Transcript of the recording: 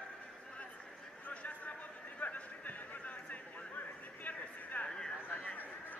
Все, сейчас работает либо до шита, либо до оценки. Ты первый всегда.